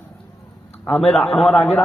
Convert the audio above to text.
আমার আগের।